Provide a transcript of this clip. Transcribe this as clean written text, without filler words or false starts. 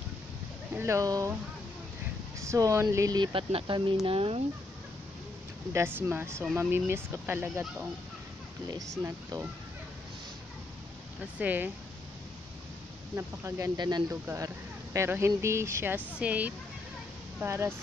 Hello. Soon, lilipat na kami ng Dasma. So, mamimiss ko talaga tong place na to. Kasi, napakaganda ng lugar. Pero, hindi siya safe para